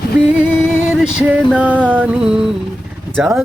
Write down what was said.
বীর সেনানী।